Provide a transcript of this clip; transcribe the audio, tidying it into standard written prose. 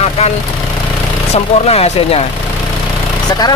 Akan sempurna hasilnya. Sekarang.